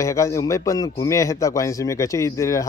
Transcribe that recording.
해가지고 몇 번 구매했다고 하셨습니까? 저희들.